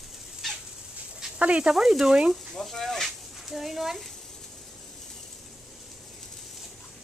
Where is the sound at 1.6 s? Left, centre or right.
Centre.